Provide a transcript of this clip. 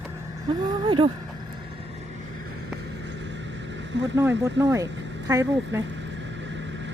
โอ้ยดู บดน้อยบดน้อยถ่ายรูปหน่อย